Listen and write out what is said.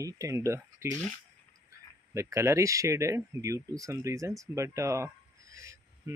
Neat and clean. The color is shaded due to some reasons, but.